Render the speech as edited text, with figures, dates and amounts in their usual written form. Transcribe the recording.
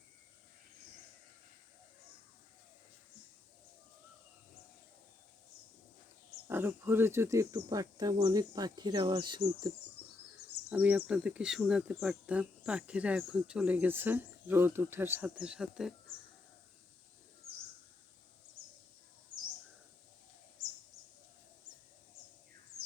আরও ভোরে যদি একটু পারতাম, অনেক পাখির আওয়াজ শুনতে আমি আপনাদেরকে শোনাতে পারতাম। পাখিরা এখন চলে গেছে রোদ ওঠার সাথে সাথে।